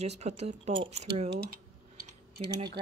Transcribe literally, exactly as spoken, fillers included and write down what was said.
Just put the bolt through. You're gonna grab